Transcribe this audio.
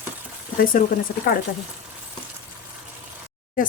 आता हे सर्व करण्यासाठी काढत आहे.